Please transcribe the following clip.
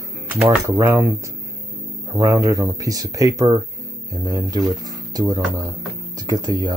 Mark around it on a piece of paper, and then do it on a, to get the